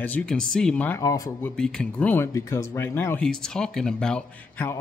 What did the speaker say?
As you can see, my offer would be congruent because right now he's talking about how